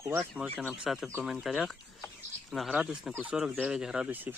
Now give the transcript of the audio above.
У вас можете написати в коментарях. На градуснику 49 градусів.